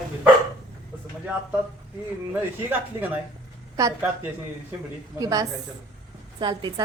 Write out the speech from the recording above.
तसं म्हणजे आता ती ही घातली का नाही काती अशी शिंबडी की बस. चालते.